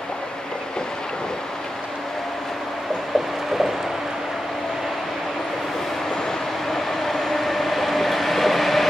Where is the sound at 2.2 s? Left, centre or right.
Centre.